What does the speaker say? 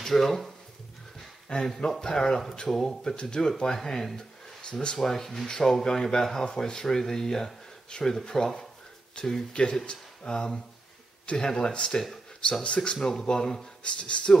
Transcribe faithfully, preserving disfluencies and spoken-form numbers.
Drill and not power it up at all, but to do it by hand. So this way I can control going about halfway through the uh, through the prop to get it um, to handle that step. So six mil at the bottom, st still.